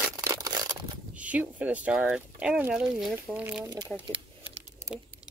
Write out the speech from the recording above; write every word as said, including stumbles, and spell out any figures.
Shoot for the stars. And another unicorn one. Look how cute. See?